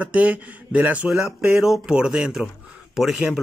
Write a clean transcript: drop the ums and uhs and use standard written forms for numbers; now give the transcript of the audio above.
De la suela, pero por dentro. Por ejemplo,